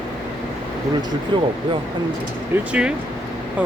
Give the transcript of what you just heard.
물을 줄 필요가 없고요. 한 일주일? 한